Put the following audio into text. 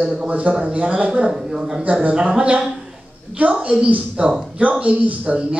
de locomoción para llegar a la escuela, porque vivo en Capital, pero trabajo allá. Yo he visto y me